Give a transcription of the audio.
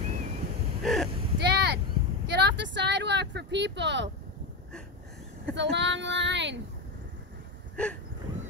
Dad, get off the sidewalk for people. It's a long line.